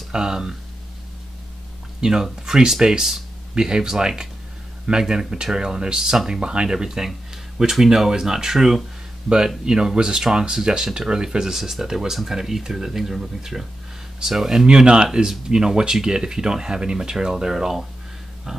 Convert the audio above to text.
You know, free space behaves like magnetic material and there's something behind everything, which we know is not true, but, you know, it was a strong suggestion to early physicists that there was some kind of ether that things were moving through. So, and mu naught is, you know, what you get if you don't have any material there at all.